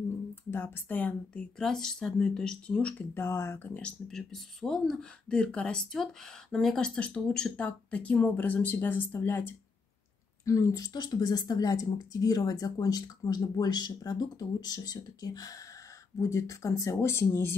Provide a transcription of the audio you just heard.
Да, постоянно ты красишься одной и той же тенюшкой. Да, конечно, безусловно, дырка растет. Но мне кажется, что лучше таким образом себя заставлять, ну не то чтобы заставлять, а мотивировать закончить как можно больше продукта, лучше все-таки будет в конце осени и